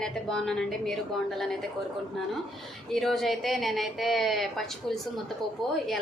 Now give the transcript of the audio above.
నేనైతే బాగున్నానండి, మీరు బాగుండాలని అయితే కోరుకుంటున్నాను. ఈరోజు అయితే నేనైతే పచ్చి పులుసు ముద్దపప్పు ఎలా